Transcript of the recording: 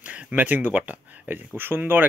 Matching dupatta. এই যে খুব সুন্দর।